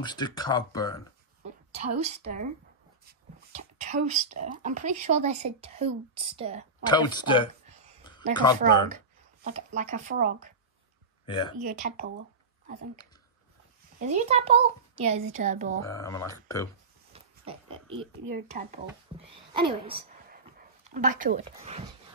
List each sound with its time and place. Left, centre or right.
0.0 s speech: centre
1.7 s a woman's voice: centre
3.1 s a sound: centre
4.4 s speech: centre
6.8 s speech: centre
8.0 s a sound: centre
8.5 s speech: centre
11.2 s speech: centre
11.6 s speech: right
13.9 s speech: centre
15.8 s speech: centre
17.1 s pig: centre
18.3 s speech: centre